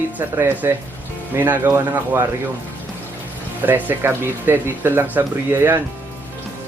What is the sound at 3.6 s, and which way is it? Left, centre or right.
Speech, right.